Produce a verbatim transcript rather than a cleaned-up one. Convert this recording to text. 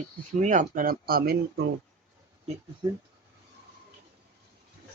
কিছুই আপনারা পাবেন। তো দেখতেছেন।